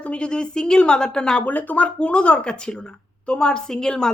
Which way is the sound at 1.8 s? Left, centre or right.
Left.